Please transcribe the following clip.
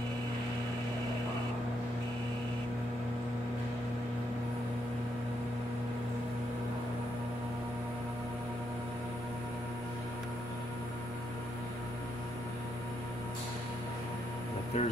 But there's